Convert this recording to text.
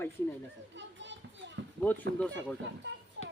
পাইছি না ইলা ছাগল। বহুত সুন্দর ছাগলটা।